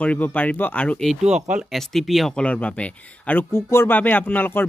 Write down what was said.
কৰিব পাৰিব আৰু এইটো অকল STP সকলৰ বাবে। আৰু কুকৰ বাবে আপোনালোকৰ।